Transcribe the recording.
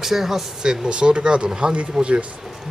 6000、8000のソウルガードの反撃文字です。